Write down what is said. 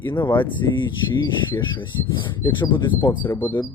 Інновації чи ще щось. Якщо будуть спонсори, буде.